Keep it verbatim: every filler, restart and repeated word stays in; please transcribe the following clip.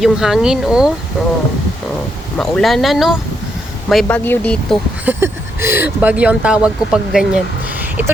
Yung hangin, oh. Oh, oh. Maulan na, no? May bagyo dito. Bagyo ang tawag ko pag ganyan. Ito.